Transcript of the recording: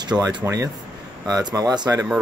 July 20th. It's my last night at Myrtle.